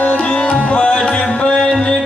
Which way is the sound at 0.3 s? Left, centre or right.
Left.